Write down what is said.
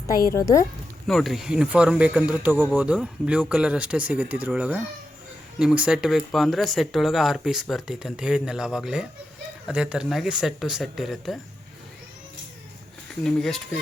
ಇರೋದು. ನೋಡಿರಿ, ಯೂನಿಫಾರ್ಮ್ ಬೇಕಂದ್ರೂ ತೊಗೋಬೋದು. ಬ್ಲೂ ಕಲರ್ ಅಷ್ಟೇ ಸಿಗುತ್ತೆ ಇದ್ರೊಳಗೆ. ನಿಮಗೆ ಸೆಟ್ ಬೇಕಪ್ಪ ಅಂದ್ರೆ ಸೆಟ್ ಒಳಗೆ ಆರು ಪೀಸ್ ಬರ್ತೈತೆ ಅಂತ ಹೇಳಿದ್ನಲ್ಲ ಆವಾಗಲೇ. ಅದೇ ಥರನಾಗಿ set to set ಇರುತ್ತೆ. ನಿಮಗೆ ಎಷ್ಟು ಪೀಸ್.